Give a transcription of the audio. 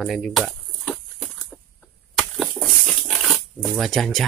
Panen juga dua janjang.